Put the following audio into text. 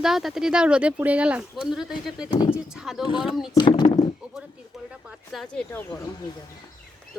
দাও তাড়াতাড়ি দাও, রোদে পুড়ে গেলাম। বন্ধুরা, তো এটা পেতে নিচ্ছি, ছাদও গরম, নিচে ওপরে তিরপলটা পাতলা আছে, এটাও গরম হয়ে যাবে। তো।